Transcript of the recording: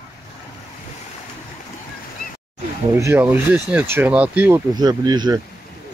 Друзья, ну здесь нет черноты, вот уже ближе.